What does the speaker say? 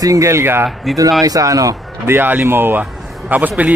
Single ka, dito lang kayo sa ano, Diali Moa. Tapos pili.